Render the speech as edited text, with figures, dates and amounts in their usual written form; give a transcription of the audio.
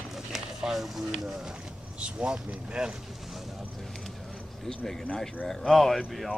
Firebird swap meet, man, I keep that out there sometimes. This make a nice rat rod. Oh, it'd be